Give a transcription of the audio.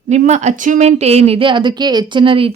ನಿಮ್ಮ ಅಚೀವ್ಮೆಂಟ್ ಏನಿದೆ ಅದಕ್ಕೆ ಹೆಚ್ಚಿನ ರೀತಿ.